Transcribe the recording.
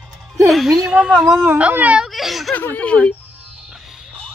Okay, we need one more, one more, one more. Okay. Two more, two more, two more.